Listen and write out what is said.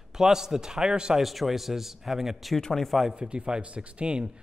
Plus the tire size choices, having a 225, 55, 16.